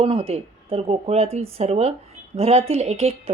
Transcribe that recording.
होते? तर गोकुळातील सर्व घरातील एक एक.